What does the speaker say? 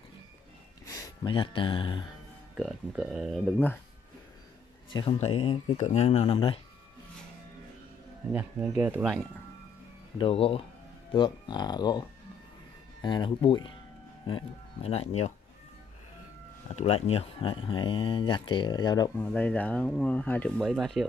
Máy giặt cỡ đứng thôi, sẽ không thấy cái cỡ ngang nào nằm đây. Máy giặt bên kia tủ lạnh, đồ gỗ, tượng gỗ. Cái này là hút bụi. Đấy, máy lạnh nhiều, tủ lạnh nhiều. Đấy, máy giặt thì dao động ở đây giá cũng 2,7 triệu, 3 triệu.